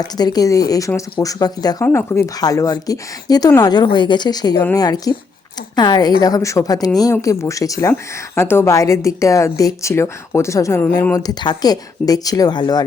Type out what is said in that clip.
বাচ্চাদেরকে এই সমস্ত পশু পাখি দেখাও না খুবই ভালো আর কি, যেহেতু নজর হয়ে গেছে সেই জন্যই আর কি। আর এই দেখো আমি সোফাতে নিয়েই ওকে বসেছিলাম, তো বাইরের দিকটা দেখছিল, ও তো সবসময় রুমের মধ্যে থাকে, দেখছিল ভালো আর।